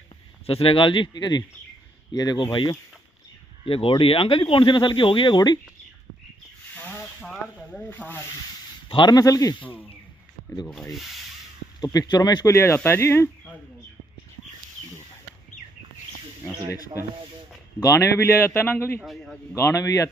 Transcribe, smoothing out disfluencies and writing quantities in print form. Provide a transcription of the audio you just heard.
सत श्री अकाल जी। ठीक है जी, ये देखो भाइयों, ये घोड़ी है। अंकल जी कौन सी नस्ल की होगी ये घोड़ी? थार नस्ल की। ये देखो भाई, तो पिक्चरों में इसको लिया जाता है जी। यहाँ से देख सकते हैं, गाने में भी लिया जाता है ना अंकल जी? गाने में भी।